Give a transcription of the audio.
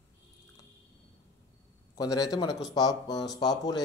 కొందరైతే మనకు spa pool.